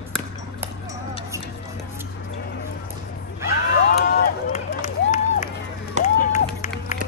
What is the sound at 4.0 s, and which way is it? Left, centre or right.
Run, left.